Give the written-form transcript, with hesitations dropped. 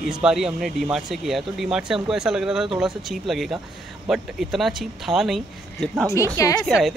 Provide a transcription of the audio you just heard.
इस बार ही हमने डीमार्ट से किया है, तो डीमार्ट से हमको ऐसा लग रहा था थोड़ा सा चीप लगेगा, बट इतना चीप था नहीं जितना हम लोग सोच के आए थे।